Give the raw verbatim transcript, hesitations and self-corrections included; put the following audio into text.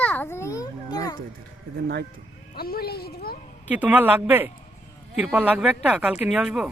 নাই তো এদের, এদের নাই তো। কি তোমার লাগবে তিরপল? লাগবে একটা? কালকে নিয়ে আসবো।